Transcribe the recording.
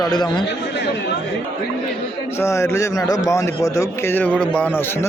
అడుగుదాము. సో ఎట్లా చెప్పినాడు, బాగుంది పోతు, కేజీలు కూడా బాగానే వస్తుంది.